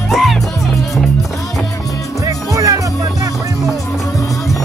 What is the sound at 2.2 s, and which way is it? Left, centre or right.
Music, right.